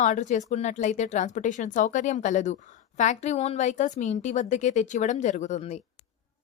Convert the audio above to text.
Order చేసుకున్నట్లయితే transportation సౌకర్యం కలదు. Factory own vehicles మీ ఇంటి వద్దకే తెచ్చివ్వడం జరుగుతుంది.